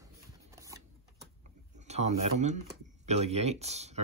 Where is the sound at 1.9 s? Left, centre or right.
Centre.